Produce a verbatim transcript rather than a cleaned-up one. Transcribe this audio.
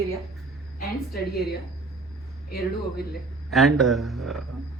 Area and study area ಎರಡೂ ಇಲ್ಲೇ. And.